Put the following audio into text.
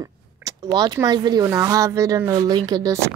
Watch my video and I'll have it in the link in the description.